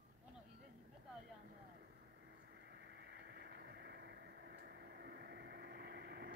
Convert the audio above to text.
Ono ire hime daryanlar.